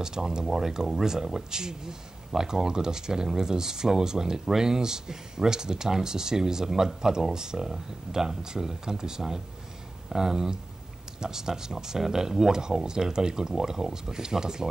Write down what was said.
On the Warrego River, which, like all good Australian rivers, flows when it rains. The rest of the time it's a series of mud puddles down through the countryside. That's not fair. They're water holes. They're very good water holes, but it's not a flowing.